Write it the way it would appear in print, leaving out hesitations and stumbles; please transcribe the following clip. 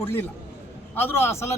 ಕೊಡಲಿಲ್ಲ. ಆದರೂ ಆ ಸಲ.